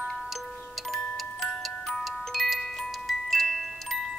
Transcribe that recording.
(no speech)